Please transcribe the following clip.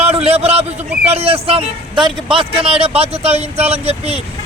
నాడు labour office ముట్టడి చేస్తాం, దానికి భాస్కర్ నాయుడే బాధ్యత వహించాలని చెప్పి.